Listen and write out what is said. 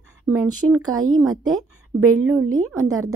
ಮೆಣಸಿನ್ಕಾಯಿ ಮತ್ತು ಬೆಳ್ಳುಳ್ಳಿ ಒಂದು ಅರ್ಧ.